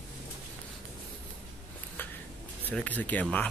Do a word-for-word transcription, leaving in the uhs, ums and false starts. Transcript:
Será que isso aqui é mármore?